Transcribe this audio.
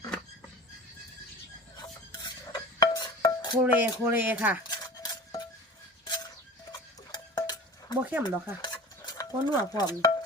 โคเลโคเลค่ะ บ่เข้มดอกค่ะ บ่นัวพร้อม